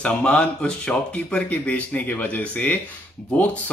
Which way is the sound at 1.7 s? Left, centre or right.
Left.